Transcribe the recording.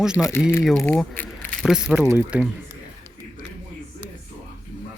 Можна і його присверлити.